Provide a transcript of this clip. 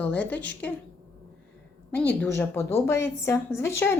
Віолеточки. Мені дуже подобається. Звичайно,